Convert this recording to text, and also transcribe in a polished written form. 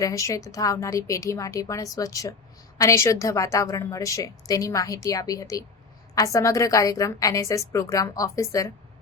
રહેશે તથા આવનારી પેઢી માટે પણ સ્વચ્છ અને શુદ્ધ વાતાવરણ મળશે તેની માહિતી આપી હતી. આ સમગ્ર કાર્યક્રમ NSS programme officer.